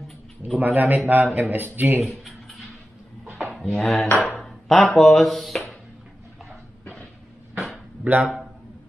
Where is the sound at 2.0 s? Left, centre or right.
Centre.